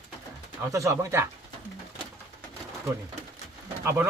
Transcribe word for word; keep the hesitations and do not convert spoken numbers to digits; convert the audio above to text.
เอาทดสอบบ้างจ้ะ ตัวนี้ เอาบ่